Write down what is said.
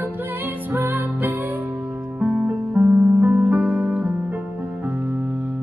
Place where I've been.